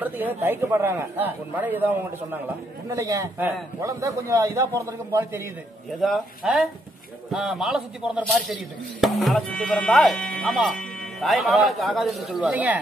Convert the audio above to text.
ஏதோ தயக்கப்படுறாங்க. உன் மனைவி ஏதாவது உங்ககிட்ட சொன்னாங்களா? ஒண்ணு இல்லைங்க, குழந்தை கொஞ்சம் இதா பிறந்திருக்கும் மாதிரி தெரியுது. ஏதோ மாலை சுத்தி பிறந்த மாதிரி தெரியுது. மாலை சுத்தி பிறந்தால் ஆமா தாய் மாமனுக்கு ஆகாது என்று சொல்லுவாங்க. இல்லைங்க.